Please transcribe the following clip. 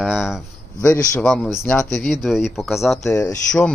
Вирішив вам зняти відео і показати, що